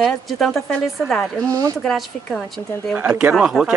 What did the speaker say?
Né, de tanta felicidade. É muito gratificante, entendeu? Aqui era uma rua que